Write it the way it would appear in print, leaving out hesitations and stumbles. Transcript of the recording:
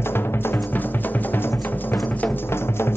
(no speech)